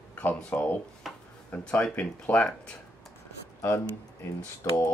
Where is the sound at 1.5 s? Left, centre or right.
Centre.